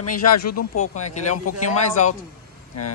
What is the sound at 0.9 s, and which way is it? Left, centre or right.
Speech, centre.